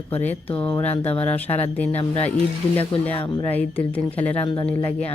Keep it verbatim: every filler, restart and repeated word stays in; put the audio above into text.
করে। তো রান্না বাড়া সারাদিন আমরা ঈদ বিলা করলে আমরা ঈদের দিন খেলে রান্দানি লাগে।